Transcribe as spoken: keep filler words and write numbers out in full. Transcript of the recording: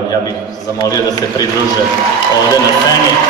Ja bih zamolio da se pridruže ovde na sceni.